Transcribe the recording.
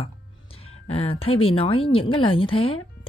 Thay vì nói những cái lời như thế.